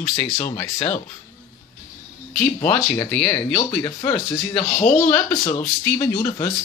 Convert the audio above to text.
Say so myself. Keep watching at the end and you'll be the first to see the whole episode of Steven Universe.